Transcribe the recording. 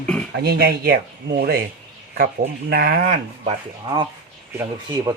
อันใหญ่ๆ แยกหมู่เลย ครับผม นาน บาดเดียว เอา พี่น้องเอฟซี บ่